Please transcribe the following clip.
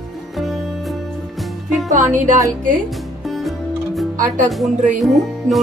फिर पानी डाल के आटा गूंद रही हूँ।